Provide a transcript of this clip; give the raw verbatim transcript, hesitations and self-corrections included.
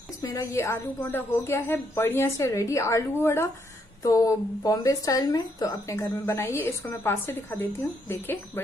मेरा ये आलू बोंडा हो गया है बढ़िया से रेडी आलू वड़ा, तो बॉम्बे स्टाइल में। तो अपने घर में बनाइए। इसको मैं पास से दिखा देती हूँ, देखिए।